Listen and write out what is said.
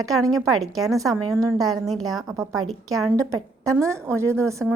ആണെങ്കിൽ പഠിക്കാനും സമയമൊന്നും ഉണ്ടായിരുന്നില്ല. അപ്പോൾ പഠിക്കാണ്ട് പെട്ടെന്ന് ഒരു ദിവസം.